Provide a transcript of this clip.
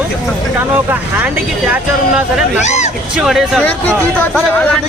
తను ఒక హ్యాండ్ కి ఫ్రాక్చర్ ఉన్నా సరే నవీన్ ఇచ్చి పడేశాడు. చాలా.